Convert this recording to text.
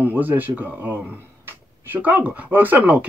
What's that shit called? Chicago. Well, except no.